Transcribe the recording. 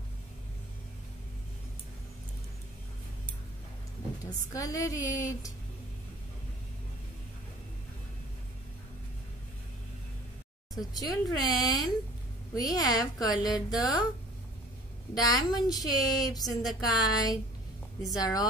Let us color it. So children, we have colored the diamond shapes in the kite. These are